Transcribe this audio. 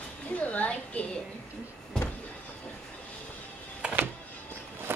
You like it.